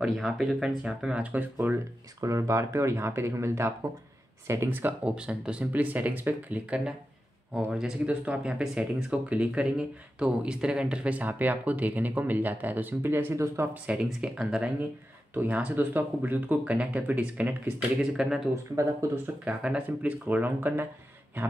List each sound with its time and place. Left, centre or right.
0.0 s speech: centre
2.2 s speech: right
4.6 s speech: right
5.1 s speech: centre; by 13.7 s right
13.8 s speech: centre
15.3 s speech: right
18.1 s speech: centre
18.5 s speech: right
19.4 s speech: centre